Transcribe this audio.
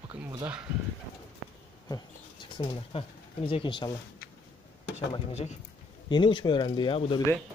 Bakın burada. Heh, çıksın bunlar. Heh, inecek inşallah. İnşallah inecek. Yeni uçmayı öğrendi ya bu da bir de.